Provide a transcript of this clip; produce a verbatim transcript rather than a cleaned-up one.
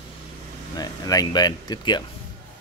Đấy, lành bền, tiết kiệm.